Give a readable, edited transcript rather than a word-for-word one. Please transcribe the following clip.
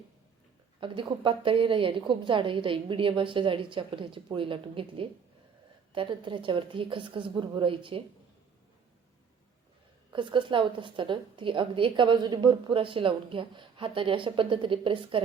अगदी खूप पातळही नाही आणि खूप जाडही नाही, मीडियम अशा जाडीची आपण ह्याची पोळी लाटून घेतली. त्यानंतर ह्याच्यावरती ही खसखस भुरभुरायची. खसखस लावत असताना ती अगदी एका बाजूने भरपूर अशी लावून घ्या. हाताने अशा पद्धतीने प्रेस करा.